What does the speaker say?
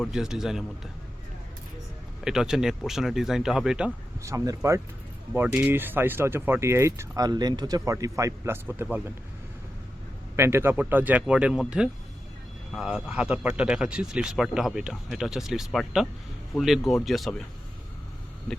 Gorgeous ডিজাইনের মধ্যে। এটা হচ্ছে নেক পোর্শনের ডিজাইনটা হবে। এটা সামনের পার্ট। বডি সাইজটা হচ্ছে 48 আর লেন্থ হচ্ছে 45+ করতে পারবেন। প্যান্টের কাপড়টা জ্যাকওয়ার্ডের মধ্যে। আর হাতার পার্টটা দেখাচ্ছি, স্লিভস পার্টটা হবে এটা। এটা হচ্ছে স্লিভস পার্টটা, ফুললি গর্জিয়াস হবে।